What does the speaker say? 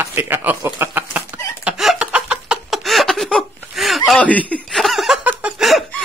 Ayaw. Ano? Ay.